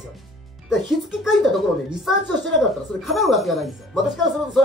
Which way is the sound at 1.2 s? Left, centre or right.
Centre.